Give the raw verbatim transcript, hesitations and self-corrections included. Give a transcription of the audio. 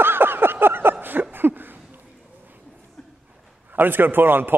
I'm just gonna put on Paul.